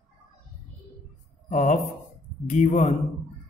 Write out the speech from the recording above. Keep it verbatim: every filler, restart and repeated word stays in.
Of given.